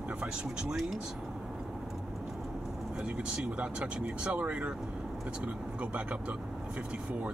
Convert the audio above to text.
Now if I switch lanes, as you can see, without touching the accelerator, it's going to go back up to 54.